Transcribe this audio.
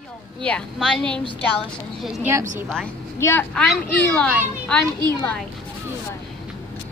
Yeah, my name's Dallas and his name's Eli. Yeah, I'm Eli. I'm Eli. Eli.